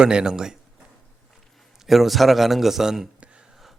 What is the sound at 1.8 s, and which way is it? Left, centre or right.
Speech, centre.